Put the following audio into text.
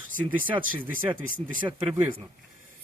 70, 60, 80 приблизно.